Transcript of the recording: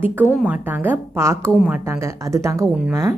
மதிக்கவும் மாட்டாங்க, பார்க்கவும் மாட்டாங்க. அது தாங்க உண்மை.